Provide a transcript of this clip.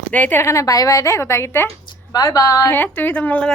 দে, এতিয়া কাৰণে bye bye দে গোটাইকেইটা। Bye bye. হে, তুমি তো মোৰ লগত।